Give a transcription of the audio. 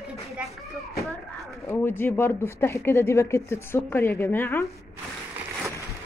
ودي برضو افتحي كده، دي باكيتة سكر يا جماعة.